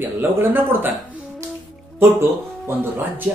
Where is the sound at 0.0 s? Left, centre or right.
Right.